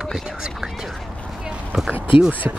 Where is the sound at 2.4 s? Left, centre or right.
Right.